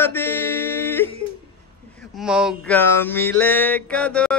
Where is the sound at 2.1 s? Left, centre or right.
Centre.